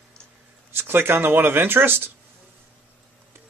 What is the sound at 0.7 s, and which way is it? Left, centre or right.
Speech, right.